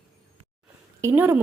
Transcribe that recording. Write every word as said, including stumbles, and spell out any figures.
இன்னொரு.